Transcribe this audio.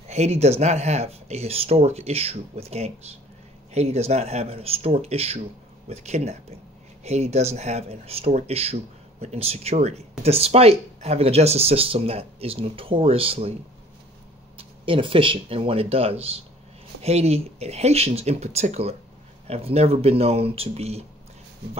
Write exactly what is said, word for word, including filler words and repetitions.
Haiti does not have a historic issue with gangs. Haiti does not have an historic issue with kidnapping. Haiti doesn't have an historic issue with insecurity. Despite having a justice system that is notoriously inefficient in what it does, Haiti and Haitians in particular have never been known to be